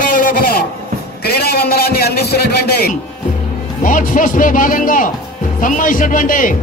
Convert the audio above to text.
లోపల క్రీడా వందనాన్ని అందిస్తున్నటువంటి మార్చ్ ఫస్ట్ లో భాగంగా సంబంధించినటువంటి.